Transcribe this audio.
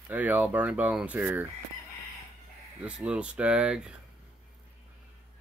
Hey y'all, Bernie Bones here. This little stag.